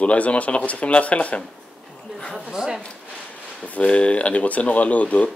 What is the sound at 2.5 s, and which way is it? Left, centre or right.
Speech, centre.